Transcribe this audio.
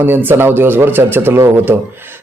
यांचं नाव दिवसभर चर्चेतलं होतं.